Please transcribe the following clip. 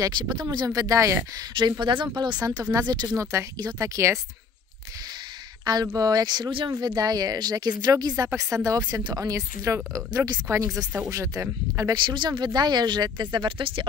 Jak się potem ludziom wydaje, że im podadzą Palo Santo w nazwie czy w nutach i to tak jest, albo jak się ludziom wydaje, że jak jest drogi zapach sandałowcem, to on jest drogi składnik został użyty. Albo jak się ludziom wydaje, że te zawartości